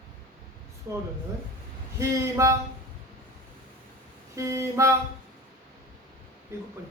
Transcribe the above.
수어로는 희망, 희망. 7번.